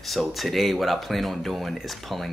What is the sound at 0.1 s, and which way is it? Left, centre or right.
Speech, centre.